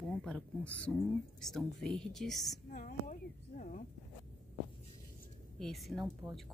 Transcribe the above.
Bom para o consumo, estão verdes. Não, hoje não. Esse não pode.